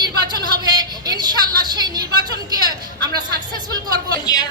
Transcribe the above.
নির্বাচন হবে ইনশাল্লাহ, সেই নির্বাচনকে আমরা সাকসেসফুল করব।